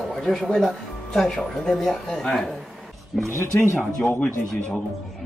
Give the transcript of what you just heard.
我就是为了占手上这面。哎，你是真想教会这些小祖宗。